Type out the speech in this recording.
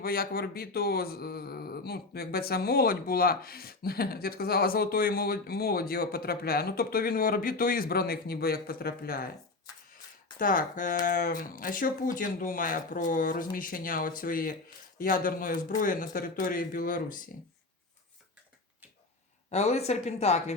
Як в орбіту, ну, якби це молодь була, я б сказала, золотої молоді потрапляє. Ну, тобто він в орбіту избранных ніби як потрапляє. Так, а що Путін думає про розміщення оцієї ядерної зброї на території Білорусі? Лицар Пентаклів.